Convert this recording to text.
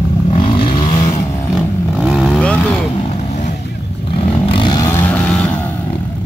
Да ну.